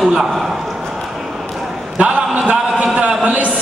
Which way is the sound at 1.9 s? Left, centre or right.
Right.